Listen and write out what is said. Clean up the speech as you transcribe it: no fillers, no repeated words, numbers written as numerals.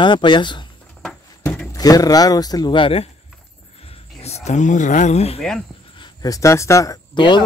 Nada, payaso. Qué raro este lugar, ¿eh? Está muy raro, ¿eh? Pues vean. Está todo.